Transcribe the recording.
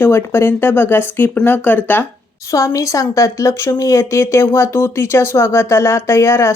शेवटपर्यंत बघा, स्किप न करता. स्वामी सांगतात, लक्ष्मी येते तेव्हा तू तिच्या स्वागताला तयार.